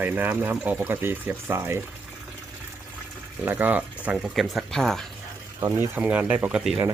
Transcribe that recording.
ส่น้ำน้ำออกปกติเสียบสาย แล้วก็สั่งโปรแกรมซักผ้า ตอนนี้ทำงานได้ปกติแล้วนะ